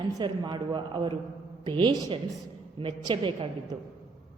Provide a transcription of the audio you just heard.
Answer ಮಾಡುವ ಅವರು patience ಮೆಚ್ಚಬೇಕಾಗಿದ್ದು.